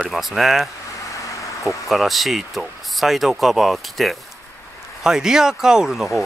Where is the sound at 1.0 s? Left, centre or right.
Left.